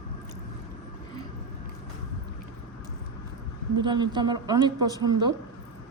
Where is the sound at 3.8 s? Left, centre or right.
Centre.